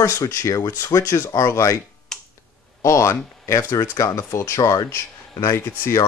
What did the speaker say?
Switch here, which switches our light on after it's gotten a full charge. And now you can see our